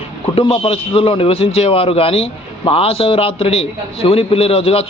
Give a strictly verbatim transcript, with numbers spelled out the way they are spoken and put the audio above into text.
కుటుంబ పరిస్థితుల్లో నివసించేవారు కానీ మహాశివరాత్రిని శివుని పెళ్లి రోజుగా.